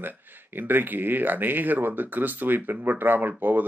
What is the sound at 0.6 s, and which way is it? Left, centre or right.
Speech, right.